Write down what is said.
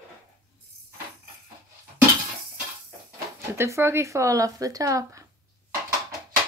Did the froggy fall off the top?